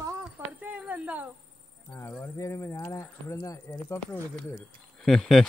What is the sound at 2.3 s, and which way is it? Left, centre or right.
Speech, left.